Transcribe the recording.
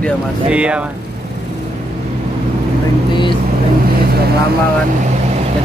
Dia, Mas. Iya, Mas. Merintis, merintis lama-lama kan.